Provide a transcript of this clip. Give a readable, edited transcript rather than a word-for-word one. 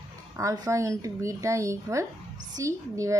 Alpha into beta equal C.